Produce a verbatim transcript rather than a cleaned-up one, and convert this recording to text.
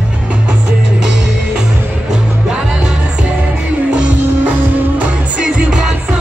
I said, hey, got a lot to say to you. Since you got some.